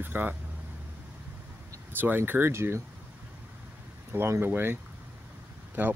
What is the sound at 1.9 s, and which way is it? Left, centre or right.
Speech, right.